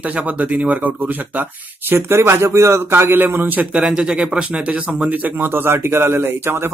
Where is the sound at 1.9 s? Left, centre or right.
Right.